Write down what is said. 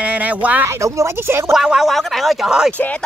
Nè nè, wow, đụng vô mấy chiếc xe của wow wow wow các bạn ơi, trời ơi, xe.